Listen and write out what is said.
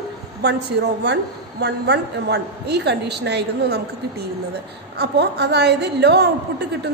1 0 1 1 1 1 ഈ കണ്ടീഷനായിരുന്നു നമുക്ക് കിട്ടിയിരുന്നത്. അപ്പോൾ അതായത് ലോ ഔട്ട്പുട്ട് കിട്ടുന്ന.